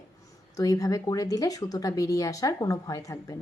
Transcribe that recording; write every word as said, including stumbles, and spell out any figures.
তো এইভাবে করে দিলে সুতোটা বেরিয়ে আসার কোনো ভয় থাকবে না।